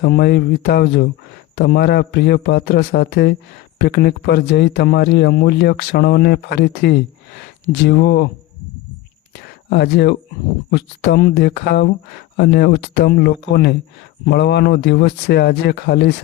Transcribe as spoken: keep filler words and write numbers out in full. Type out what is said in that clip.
સમય વિતાવજો. તમારા પ્રિય પાત્ર સાથે પિકનિક પર જઈ તમારી અમૂલ્ય ક્ષણોને ફરીથી જીવો. આજે ઉચ્ચતમ દેખાવ અને ઉચ્ચતમ લોકોને મળવાનો દિવસ છે. આજે ખાલી.